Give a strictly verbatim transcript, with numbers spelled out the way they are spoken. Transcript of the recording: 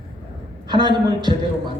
하나님을 제대로 만나.